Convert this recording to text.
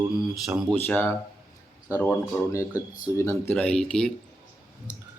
शंभूच्या सर्वांकडून एकच विनंती राहील की.